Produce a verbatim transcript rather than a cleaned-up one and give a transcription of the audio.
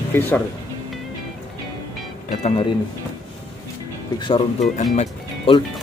Visor datang hari ini. Fixer untuk N MAX Old.